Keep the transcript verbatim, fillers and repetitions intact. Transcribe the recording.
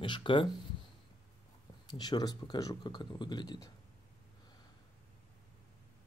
Мешка. Еще раз покажу, как это выглядит.